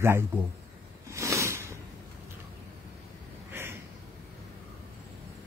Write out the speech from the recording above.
যাইব।